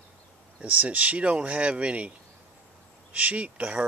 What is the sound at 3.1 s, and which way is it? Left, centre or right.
Speech, right.